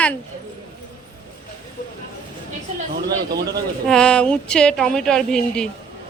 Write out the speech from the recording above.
হ্যাঁ, উচ্ছে, টমেটো আর ভিন্ডি।